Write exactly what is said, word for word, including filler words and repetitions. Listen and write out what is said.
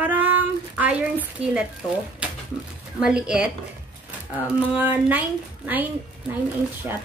Parang iron skillet to. Maliit. Uh, mga nine, nine, nine inch yata.